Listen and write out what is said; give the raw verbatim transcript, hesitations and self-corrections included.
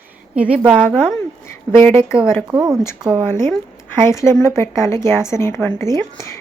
ఇది బాగా వేడెక్కే వరకు ఉంచుకోవాలి. హై ఫ్లేమ్లో పెట్టాలి గ్యాస్ అనేటువంటిది.